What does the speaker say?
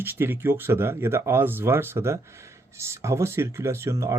Hiç delik yoksa da ya da az varsa da hava sirkülasyonunu